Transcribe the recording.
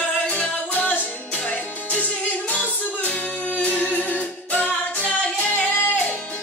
즐거워진 너의 지친 모습을. 바자예.